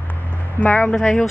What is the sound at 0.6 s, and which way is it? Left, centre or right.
Speech, left.